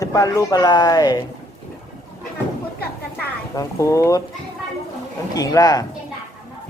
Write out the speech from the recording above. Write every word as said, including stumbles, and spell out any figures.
จะปั้นรูปอะไร มังคุดกับกระต่าย มังคุด น้องขิงล่ะ